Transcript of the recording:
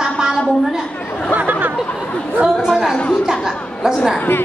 ตาปลาระบมแล้วเนี่ย เออไปหลายที่จัดอะ ลักษณะ